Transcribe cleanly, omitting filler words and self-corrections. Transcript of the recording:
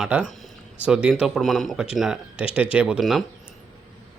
So దీంతో ఇప్పుడు మనం ఒక చిన్న టెస్ట్ చేయబోతున్నాం.